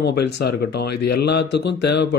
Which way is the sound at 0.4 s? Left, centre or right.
Left.